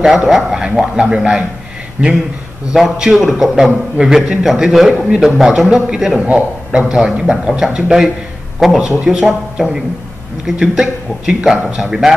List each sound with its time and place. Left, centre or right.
0.0 s a man's voice: centre; by 2.1 s right
2.7 s a man's voice: centre